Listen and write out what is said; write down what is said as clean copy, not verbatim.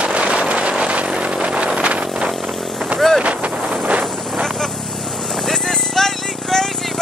This is slightly crazy,